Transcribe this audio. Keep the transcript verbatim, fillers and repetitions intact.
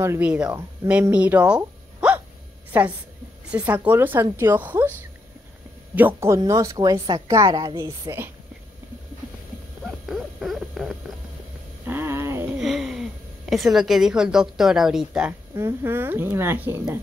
Olvido. Me miró. ¡Oh! Se, se sacó los anteojos. Yo conozco esa cara, dice. Ay. Eso es lo que dijo el doctor ahorita. Uh-huh. Imagínate.